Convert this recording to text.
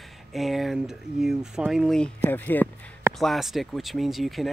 And you finally have hit plastic, which means you can